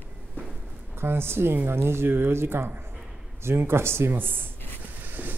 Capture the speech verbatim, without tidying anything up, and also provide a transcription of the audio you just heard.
監視員がにじゅうよじかん巡回しています。